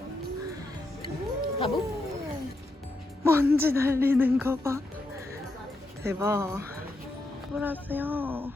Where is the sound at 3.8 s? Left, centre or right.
Centre.